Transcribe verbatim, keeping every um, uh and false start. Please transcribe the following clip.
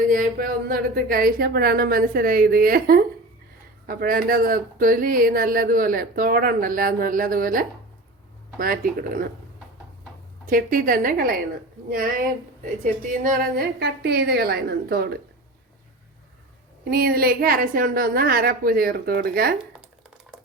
ഞാനിപ്പോൾ ഒന്നെടുത്ത് കഴിച്ചപ്പോഴാണ് മനസ്സിലായത്. അപ്പോഴതിന്റെ തൊലി നല്ലതുപോലെ തോടുണ്ടല്ലോ, നല്ലതുപോലെ മാറ്റി കൊടുക്കണം. ചെത്തി തന്നെ കളയണം. ഞാൻ ചെത്തി എന്ന് പറഞ്ഞാൽ കട്ട് ചെയ്ത് കളയണം തോട്. ഇനി ഇതിലേക്ക് അരച്ചുകൊണ്ട് വന്ന അരപ്പ് ചേർത്ത് കൊടുക്കുക.